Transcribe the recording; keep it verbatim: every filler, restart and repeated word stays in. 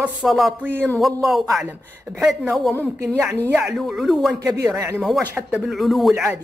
السلاطين والله أعلم، بحيث أنه هو ممكن يعني يعلو علوا كبيرا، يعني ما هوش حتى بالعلو العادي.